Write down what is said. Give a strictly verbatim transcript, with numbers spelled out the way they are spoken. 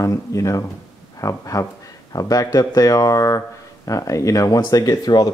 You know, how, how, how backed up they are. Uh, you know, once they get through all the